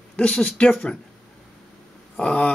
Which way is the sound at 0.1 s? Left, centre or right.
Left.